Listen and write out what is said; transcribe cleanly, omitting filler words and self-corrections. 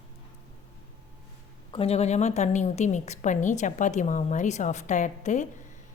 கொஞ்சம் கொஞ்சமாக தண்ணி ஊற்றி மிக்ஸ் பண்ணி சப்பாத்தி மாவு மாதிரி சாஃப்டாக எடுத்து.